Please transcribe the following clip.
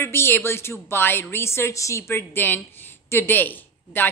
Be able to buy research cheaper than today. The